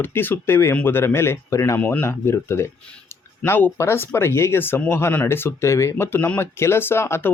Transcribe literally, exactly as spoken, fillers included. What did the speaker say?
ವರ್ತಿಸುತ್ತೇವೆ ಎಂಬುದರ ಮೇಲೆ ಪರಿಣಾಮವನ್ನು ಬೀರುತ್ತದೆ. ನಾವು ಪರಸ್ಪರ ಹೇಗೆ ಸಂವಹನ ನಡೆಸುತ್ತೇವೆ ಮತ್ತು ನಮ್ಮ ಕೆಲಸ ಅಥವಾ.